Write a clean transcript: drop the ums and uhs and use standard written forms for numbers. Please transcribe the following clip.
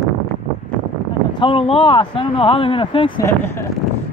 That's a total loss. I don't know how they're going to fix it.